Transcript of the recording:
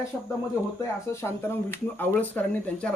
शब्दामध्ये होतंय असं शांताराम विष्णू आवळसकरांनी त्यांच्या.